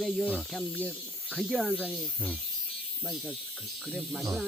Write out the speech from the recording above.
참, 건전한 사람이, 맞아, 그래, 맞아.